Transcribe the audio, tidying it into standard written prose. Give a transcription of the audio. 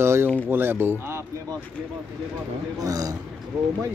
Yung kulay abo. Ah, play boss, play boss, play boss, play boss. Ah. Romay.